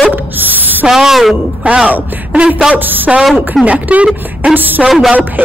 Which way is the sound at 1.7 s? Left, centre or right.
Right.